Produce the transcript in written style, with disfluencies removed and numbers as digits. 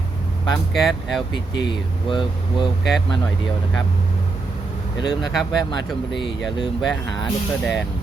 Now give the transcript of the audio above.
ปั๊มแก๊ส LPG เวิลด์แก๊สมาหน่อยเดียวนะครับ อย่าลืมนะครับ แวะมาชลบุรี อย่าลืมแวะหาดรแดง